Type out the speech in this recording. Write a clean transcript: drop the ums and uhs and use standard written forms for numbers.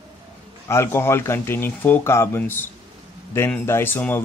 Alcohol containing 4 carbons, then the isomer